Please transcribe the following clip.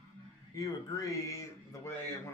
You agree the way I went